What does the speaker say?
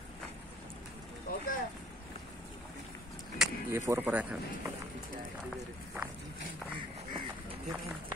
ये पोर पोरा।